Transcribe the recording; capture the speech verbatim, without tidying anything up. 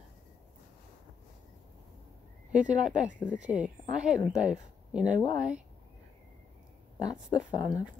Who do you like best of the two? I hate them both. You know why? That's the fun of